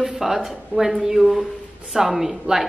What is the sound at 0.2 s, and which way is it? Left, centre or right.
A woman's voice, centre.